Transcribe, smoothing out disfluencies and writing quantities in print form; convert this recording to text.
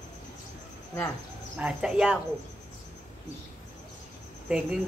Na, masa yaru. Teging.